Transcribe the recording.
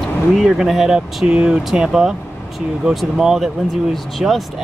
We are gonna head up to Tampa to go to the mall that Lindsay was just